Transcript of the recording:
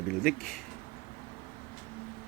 Bildik.